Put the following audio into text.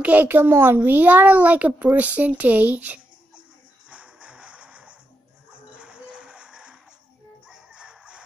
Okay, come on. We got like a percentage.